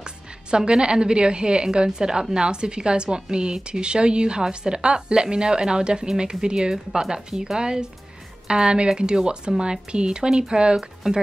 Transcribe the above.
So I'm gonna end the video here and go and set it up now. So if you guys want me to show you how I've set it up, let me know and I'll definitely make a video about that for you guys. And maybe I can do a what's on my P20 Pro. I'm very